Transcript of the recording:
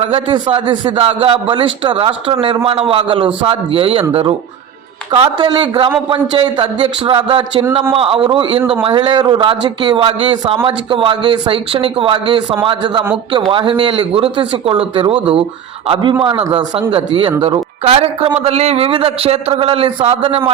ಪ್ರಗತಿ ಸಾಧಿಸಿದಾಗ ಬಲಿಷ್ಠ ರಾಷ್ಟ್ರ ನಿರ್ಮಾಣವಾಗಲು ಸಾಧ್ಯ ಎಂದರು. ಕಾತೇಲಿ ಗ್ರಾಮ ಪಂಚಾಯತ್ ಅಧ್ಯಕ್ಷರಾದ ಚಿನ್ನಮ್ಮ ಅವರು ಇಂದು ಮಹಿಳೆಯರು ರಾಜಕೀಯವಾಗಿ, ಸಾಮಾಜಿಕವಾಗಿ, ಶೈಕ್ಷಣಿಕವಾಗಿ ಸಮಾಜದ ಮುಖ್ಯ ವಾಹಿನಿಯಲ್ಲಿ ಗುರುತಿಸಿಕೊಳ್ಳುತ್ತಿರುವುದು ಅಭಿಮಾನದ ಸಂಗತಿ ಎಂದರು. ಕಾರ್ಯಕ್ರಮದಲ್ಲಿ ವಿವಿಧ ಕ್ಷೇತ್ರಗಳಲ್ಲಿ ಸಾಧನೆ.